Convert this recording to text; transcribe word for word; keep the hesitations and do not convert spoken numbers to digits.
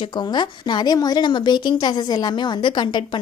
வச்சுக்கோங்க. நான் அதே மாதிரி நம்ம பேக்கிங் கிளாஸஸ் எல்லாமே வந்து கண்டக்ட் பண்ண.